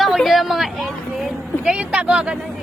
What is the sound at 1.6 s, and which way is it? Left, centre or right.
Speech, centre.